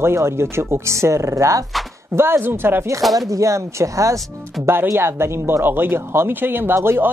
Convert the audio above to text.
آقای آریا کئوکسر رفت. و از اون طرف یه خبر دیگه هم که هست، برای اولین بار آقای حامی کیم و آقای.